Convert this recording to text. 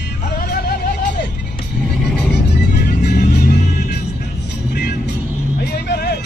Dale, dale, dale, dale, dale. Ahí, ahí, mira.